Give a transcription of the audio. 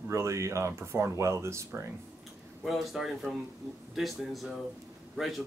Really performed well this spring? Well, starting from distance, Rachel